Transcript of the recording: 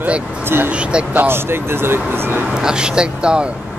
Architecteur. Architecte, désolé, désolé. Architecteur.